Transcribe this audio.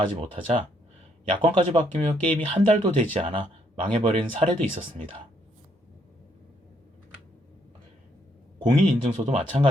하지 못하자 약관까지 바뀌며 게임이 한 달도 되지 않아 망해버린 사례도 있었습니다. 공인인증서도 마찬가지.